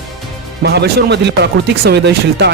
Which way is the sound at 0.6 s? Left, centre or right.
Right.